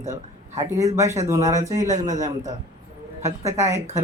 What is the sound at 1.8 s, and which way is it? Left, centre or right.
Speech, right.